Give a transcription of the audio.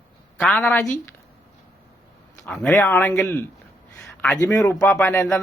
ഖാദറാജി. അങ്ങനെയാണെങ്കിൽ അജ്മീർ ഉപ്പാപ്പാനെ എന്താ